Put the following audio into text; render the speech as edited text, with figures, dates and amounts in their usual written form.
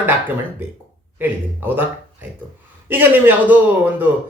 Document ಬೇಕು ಹೇಳಿದ್ದೀನಿ, ಹೌದಾ? ಆಯಿತು. ಈಗ ನೀವು ಯಾವುದೋ ಒಂದು